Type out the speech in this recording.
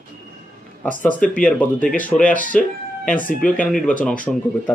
আস্তে আস্তে পিআর পদ্ধতি থেকে সরে আসছে, এনসিপিও কেন নির্বাচন অংশগ্রহণ করবে?